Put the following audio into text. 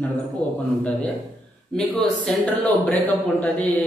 దాకా ఓపెన్ ఉంటుంది. మీకు సెంటర్లో బ్రేకప్ ఉంటుంది.